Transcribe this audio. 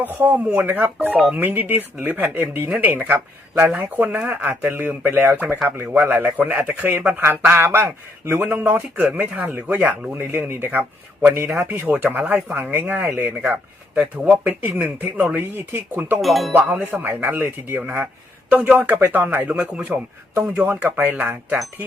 ข้อมูลนะครับของมินิดิสหรือแผ่น MD นั่นเองนะครับ หลายๆคนนะฮะอาจจะลืมไปแล้วใช่ไหมครับ หรือว่าหลายๆคนอาจจะเคยเห็นผ่านๆตาบ้าง หรือว่าน้องๆที่เกิดไม่ทันหรือก็อยากรู้ในเรื่องนี้นะครับ วันนี้นะฮะพี่โชจะมาเล่าให้ฟังง่าย ๆเลยนะครับ แต่ถือว่าเป็นอีกหนึ่งเทคโนโลยีที่คุณต้องลองว้าวในสมัยนั้นเลยทีเดียวนะฮะ ต้องย้อนกลับไปตอนไหนรู้ไหมคุณผู้ชม ต้องย้อนกลับไปหลังจากที่